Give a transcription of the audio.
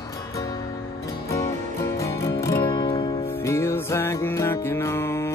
Feels like knocking on.